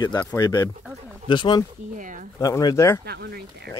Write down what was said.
Get that for you, babe. Okay. This one? Yeah. That one right there? That one right there.